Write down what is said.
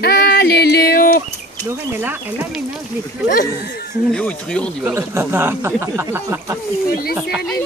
Allez Léo. Lorraine, elle aménage les fleurs. Léo est truand, il va le reprendre. Faut le laisser aller.